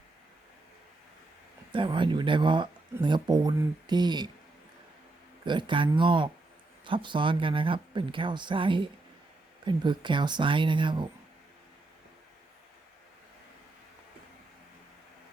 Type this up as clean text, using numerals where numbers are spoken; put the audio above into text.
แต่ว่าอยู่ได้เพราะเนื้อปูนที่ เกิดการงอกทับซ้อนกันนะครับ เป็นแคลไซต์ เป็นผึกแคลไซต์นะครับผม